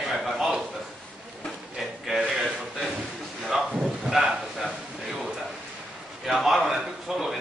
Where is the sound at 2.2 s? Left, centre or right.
Right.